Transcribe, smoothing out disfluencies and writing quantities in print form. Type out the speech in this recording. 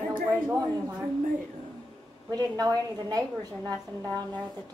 No way to go anywhere. We didn't know any of the neighbors or nothing down there at the